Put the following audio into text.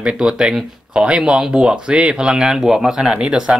เป็นตัวเต็ง ขอให้มองบวกสิพลังงานบวกมาขนาดนี้The Sun.